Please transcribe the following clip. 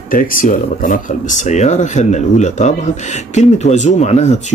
بالتاكسي ولا بتنقل بالسيارة؟ خدنا الأولى طبعا. كلمة oiseau معناها.